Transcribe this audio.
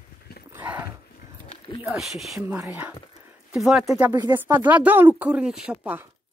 Ježišmarja. Ty vole, teď abych nespadla dolů, kurník šopa.